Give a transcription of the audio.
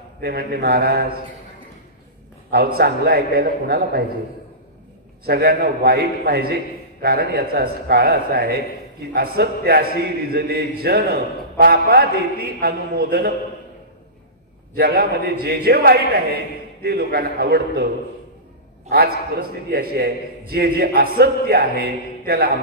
ते म्हटले, महाराज अहो चांगलं ऐकायला कुणाला पाहिजे? सगळ्यांना वाईट पाहिजे. कारण याचा काळ असा आहे की असत्याशी रिजले जन पापा देती अनुमोदन. जगामध्ये जे जे वाईट आहे ते लोकांना आवडतं. आज परिस्थिती अशी आहे, जे जे असत्य आहे त्याला.